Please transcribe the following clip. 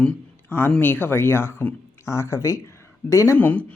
ஆன்மீக வழியாகும். ஆகவே தினமும்.